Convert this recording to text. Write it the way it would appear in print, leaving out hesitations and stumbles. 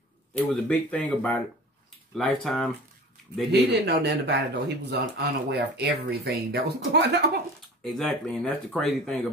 It was a big thing about it. Lifetime. He didn't know nothing about it, though. He was unaware of everything that was going on. Exactly, and that's the crazy thing.